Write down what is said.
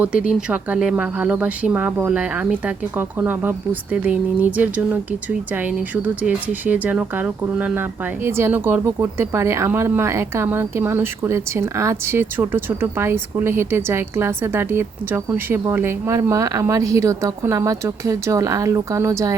প্রতিদিন সকালে মা ভালোবাসি মা বলায়। আমি তাকে কখনো অভাব বুঝতে দেইনি, নিজের জন্য কিছুই চাইনি, শুধু চেয়েছি সে যেন কারো করুণা না পায়, সে যেন গর্ব করতে পারে আমার মা একা আমাকে মানুষ করেছেন। আজ সে ছোট ছোট পায়ে স্কুলে হেঁটে যায়। ক্লাসে দাঁড়িয়ে যখন সে বলে, আমার মা আমার হিরো, তখন আমার চোখের জল আর লুকানো যায়।